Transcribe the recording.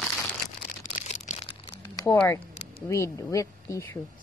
Fork with wet tissue.